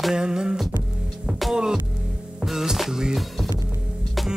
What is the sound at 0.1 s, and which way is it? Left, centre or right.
Music, centre.